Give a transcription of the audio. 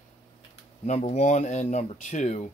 Number 1 and number 2.